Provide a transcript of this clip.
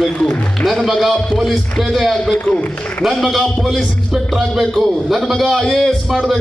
ನನ್ನ ಮಗ ಪೊಲೀಸ್ ಪೇದೆ ಆಗ್ಬೇಕು, ನನ್ನ ಮಗ ಪೊಲೀಸ್ ಇನ್ಸ್ಪೆಕ್ಟರ್ ಆಗ್ಬೇಕು, ನನ್ನ ಮಗ IAS ಮಾಡ್ಬೇಕು.